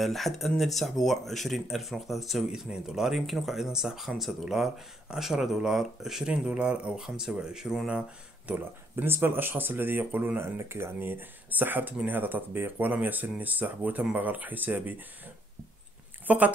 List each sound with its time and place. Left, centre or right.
0.0 s speech: centre
6.4 s speech: centre
8.5 s speech: right
8.9 s speech: right
10.4 s speech: right
16.3 s speech: right